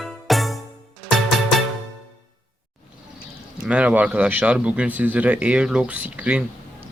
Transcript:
Merhaba arkadaşlar, bugün sizlere Airlock Screen.